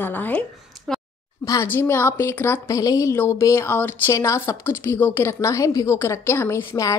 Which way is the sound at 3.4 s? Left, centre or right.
Left.